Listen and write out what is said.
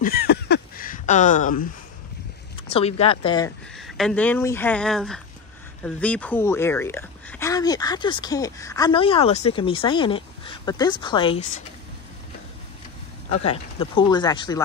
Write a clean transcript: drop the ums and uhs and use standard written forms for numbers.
So we've got that. And then we have the pool area. And I mean, I just can't, I know y'all are sick of me saying it, but this place, okay, the pool is actually